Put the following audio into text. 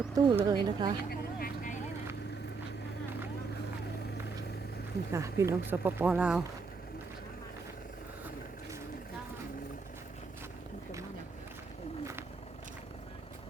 ตู้เลยนะคะ นี่ค่ะ พี่น้องสปปลาว